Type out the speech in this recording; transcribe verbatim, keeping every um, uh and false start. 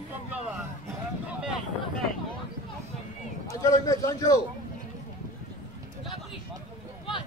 Angelo in mezzo, Angelo!